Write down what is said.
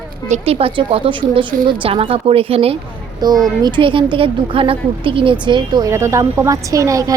দেখতেই পাচ্ছ কত সুন্দর সুন্দর জামা কাপড় এখানে। তো মিঠু এখান থেকে দুখানা কুর্তি কিনেছে, তো এরা তো দাম কমাচ্ছেই না এখানে।